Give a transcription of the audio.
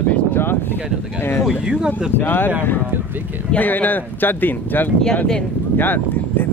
Josh. I think I know the guy. And oh, you got the big camera. Big camera. Wait, no, Jardin. Jardin. Jardin.